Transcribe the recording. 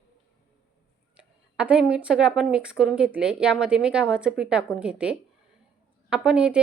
आता हे मीठ सगळं आपण मिक्स करून घेतले. यामध्ये मी गव्हाचं पीठ टाकून घेते. आपण हे जे